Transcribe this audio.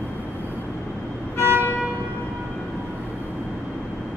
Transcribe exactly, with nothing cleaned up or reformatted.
(no speech)